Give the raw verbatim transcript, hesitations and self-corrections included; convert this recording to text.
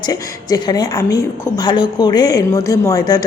যেখানে আমি খুব ভালো করে এর মধ্যে ময়দা।